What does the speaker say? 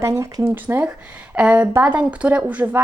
Badaniach klinicznych, badań, które używają